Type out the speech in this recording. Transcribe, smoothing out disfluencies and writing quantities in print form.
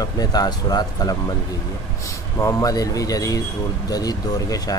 अपने तास्सुरात कलमबंद कीजिए। मोहम्मद अलवी जदीद दौर के शायर।